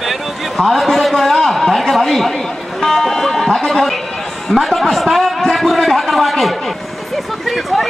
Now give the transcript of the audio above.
हाँ तेरे को यार बहन के भाई मैं तो पछताया जयपुर में ब्याह करवा के। किसी सुथरी छोरी।